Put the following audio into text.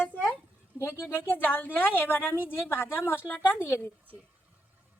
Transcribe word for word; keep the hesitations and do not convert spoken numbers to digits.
ঢেকে ঢেকে জাল দেওয়া। এবার আমি যে ভাজা মশলাটা দিয়ে দিচ্ছি।